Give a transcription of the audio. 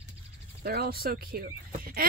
They're all so cute.